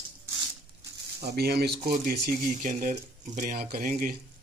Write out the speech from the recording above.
अभी हम इसको देसी घी के अंदर बरियां करेंगे।